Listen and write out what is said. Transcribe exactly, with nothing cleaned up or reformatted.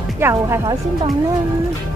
又係海鮮檔啦。